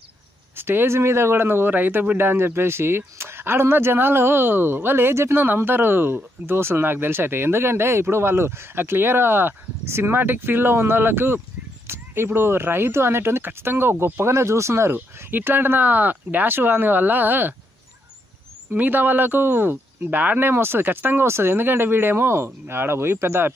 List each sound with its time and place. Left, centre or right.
0.6 s speech: right
15.1 s speech: right
18.7 s speech: right